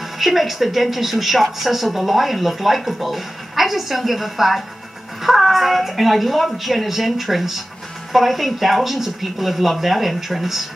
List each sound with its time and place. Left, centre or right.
0.2 s a woman's voice: centre